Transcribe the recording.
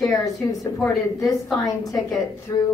Who've supported this fine ticket through.